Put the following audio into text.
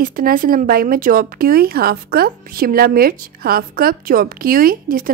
इस तरह से लंबाई में चॉप की हुई हाफ कप, शिमला मिर्च half cup chop की हुई, जिस तरह।